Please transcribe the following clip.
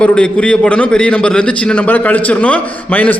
நம்பருடைய குறிய போடணும். பெரிய நம்பர்லேருந்து சின்ன நம்பரை கழிச்சிடணும். மைனஸ்.